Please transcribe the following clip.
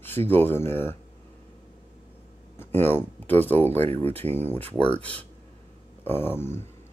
She goes in there, does the old lady routine, which works.